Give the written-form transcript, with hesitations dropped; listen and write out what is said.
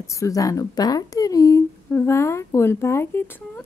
سوزن رو بردارین و گلبرگتون.